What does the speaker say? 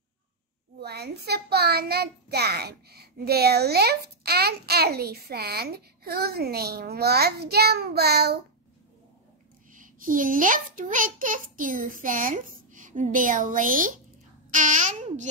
Once upon a time, there lived an elephant whose name was Jumbo. He lived with his two sons, Billy and